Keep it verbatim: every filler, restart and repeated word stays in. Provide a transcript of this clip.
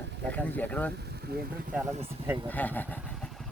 ఎక్కడి నుంచి, ఎక్కడ వారు? ఏంటో చాలా వస్తాయి.